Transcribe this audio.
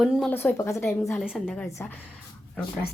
पण मला स्वयंपाकाचा टायमिंग झाला आहे संध्याकाळचा.